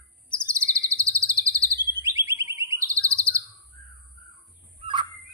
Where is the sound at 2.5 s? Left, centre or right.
Centre.